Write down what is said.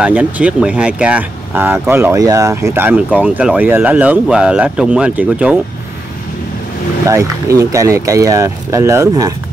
Nhánh chiết 12K, có loại hiện tại mình còn cái loại lá lớn và lá trung á anh chị cô chú. Đây, những cây này cây lá lớn ha.